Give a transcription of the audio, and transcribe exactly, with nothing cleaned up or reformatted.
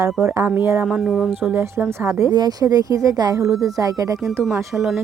তারপর আমি আর আমার নুনন চলে আসলাম ছাদে। এসে দেখি যে গায়ে হলুদের জায়গাটা কিন্তু মাশাআল্লাহ অনেক।